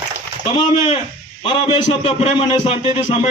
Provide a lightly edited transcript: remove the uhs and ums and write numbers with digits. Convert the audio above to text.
તમામે મારા બે શબ્દ પ્રેમ અને શાંતિથી સાંભળી.